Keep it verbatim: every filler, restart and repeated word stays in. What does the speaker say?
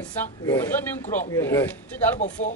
Nsa ɔdɔ ne nkorɔ te galebɔfoɔ.